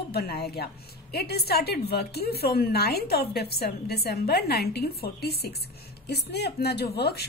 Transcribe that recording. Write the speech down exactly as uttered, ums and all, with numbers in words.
बनाया गया। It started working from ninth of December nineteen forty six. इसने अपना जो वर्क।